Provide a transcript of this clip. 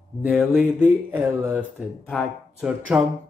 Nellie the elephant packed her trunk.